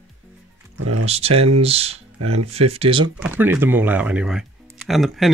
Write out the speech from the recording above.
What else? Tens and 50s. I printed them all out anyway. And the penny.